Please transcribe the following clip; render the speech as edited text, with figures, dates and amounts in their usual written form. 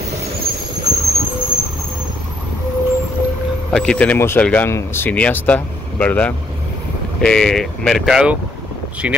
Aquí tenemos al gran cineasta, ¿verdad? Mercado.